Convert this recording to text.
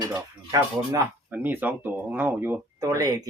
ดอก ครับผมเนาะ มันมีสองตัวของเฮาอยู่ ตัวเลข